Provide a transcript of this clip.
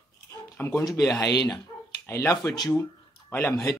I'm going to be a hyena. I laugh at you while I'm hurt.